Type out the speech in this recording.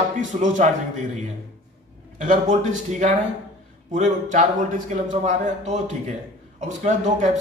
आपकी slow charging दे रही है। अगर वोल्टेज ठीक आ रहे हैं, पूरे 4 वोल्टेज के लमसम आ रहे हैं तो ठीक है। अब उसके बाद दो।